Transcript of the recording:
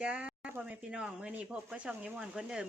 จ้าพ่อแม่พี่น้องมื้อนี้พบก็ช่องยายม่วนคนเดิม